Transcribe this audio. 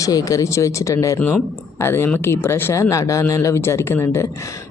ശേഖരിച്ച് വെച്ചിട്ടുണ്ടായിരുന്നു. അത് നമുക്ക് ഈ പ്രാവശ്യം നടാന്നെല്ലാം വിചാരിക്കുന്നുണ്ട്.